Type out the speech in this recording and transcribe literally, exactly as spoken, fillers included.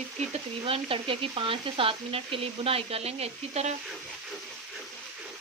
इसकी तकरीबन तड़के की पाँच से सात मिनट के लिए बुनाई कर लेंगे अच्छी तरह।